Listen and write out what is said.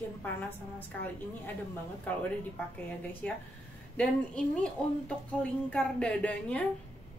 Panas sama sekali. Ini adem banget kalau udah dipakai ya guys ya. Dan ini untuk lingkar dadanya.